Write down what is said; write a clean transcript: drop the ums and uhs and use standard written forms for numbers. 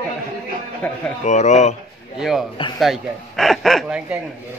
Boro. Iyo, kita ikan. Kelengkeng.